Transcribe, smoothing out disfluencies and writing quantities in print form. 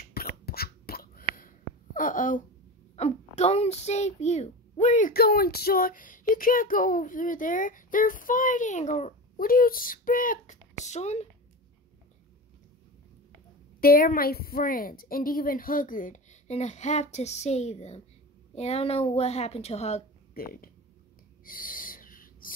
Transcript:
Uh-oh. I'm going to save you. Where are you going, son? You can't go over there. They're fighting. Or what do you expect, son? They're my friends, and even Huggard, and I have to save them. And I don't know what happened to Huggard.